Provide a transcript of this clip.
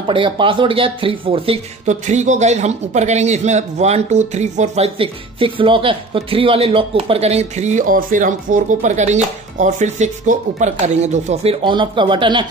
पड़ेगा। पासवर्ड क्या है 346, तो 3 को गाइस हम ऊपर करेंगे, इसमें 1 2 3 4 5 6, 6 लॉक है, तो 3 वाले लॉक को ऊपर करेंगे 3, और फिर हम 4 को ऊपर करेंगे और फिर 6 को ऊपर करेंगे दोस्तों। फिर ऑन ऑफ का बटन है।